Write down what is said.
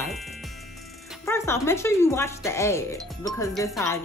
First off, make sure you watch the ads because that's how I